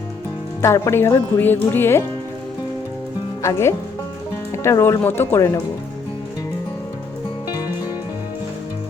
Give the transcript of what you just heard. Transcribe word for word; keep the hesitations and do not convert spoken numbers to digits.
তারপরে এইভাবে ঘুরিয়ে ঘুরিয়ে আগে একটা রোল মতো করে নেব।